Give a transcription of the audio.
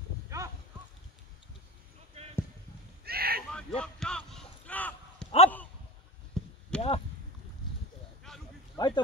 Ja. Ab! Ja! Weiter!